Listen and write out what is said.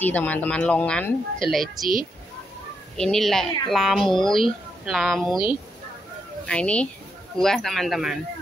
Teman-teman, longan, jeleci. Ini lamui, lamui. Nah, ini buah teman-teman.